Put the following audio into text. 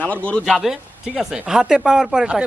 আমার গরু যাবে, ঠিক আছে, হাতে পাওয়ার পরে টাকা।